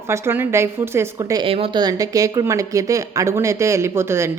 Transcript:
ఫస్ట్లోనే dry fruits వేసుకుంటే ఏమవుతుందంటే కేకులు మనకైతే అడుగునైతే వెళ్ళిపోతుందండి.